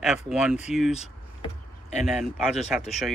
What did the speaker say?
F1 fuse, and then I'll just have to show you.